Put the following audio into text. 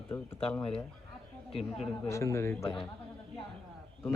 তো একটু তাল মারিয়া টিন টিন করে সুন্দর হইতো। বাইরে।